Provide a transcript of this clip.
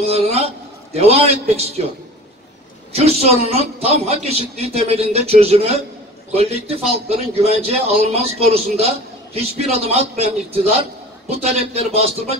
Devam etmek istiyor. Kürt sorununun tam hak eşitliği temelinde çözümü, kolektif halkların güvenceye alınması konusunda hiçbir adım atmayan iktidar bu talepleri bastırmak